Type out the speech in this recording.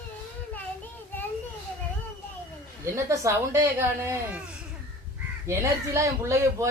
என்னத்த சவுண்டே காணு, எனர்ஜிலாம் என் பிள்ளைங்க.